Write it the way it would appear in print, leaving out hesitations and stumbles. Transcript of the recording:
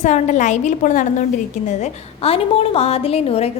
സാറിന്റെ ലൈവിൽ ഇപ്പോൾ നടന്നുകൊണ്ടിരിക്കുന്നത് അനുമോളും ആദിലയും നൂറയൊക്കെ.